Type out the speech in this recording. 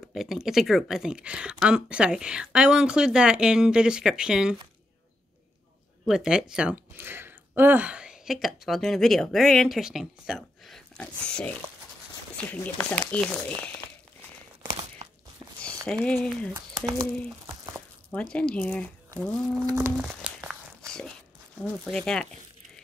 I think. It's a group, I think. Sorry. I will include that in the description with it. So, oh, hiccups while doing a video. Very interesting. So, let's see. Let's see if we can get this out easily. Let's see. Let's see. What's in here? Oh, let's see. Oh, look at that.